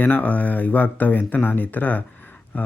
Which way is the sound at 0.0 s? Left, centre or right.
Left.